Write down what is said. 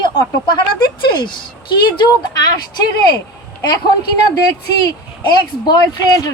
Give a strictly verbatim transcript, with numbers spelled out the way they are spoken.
Auto পাহারা দিচ্ছিস? কি যুগ আসছে রে, এখন কিনা দেখছি এক্স বয়ফ্রেন্ড।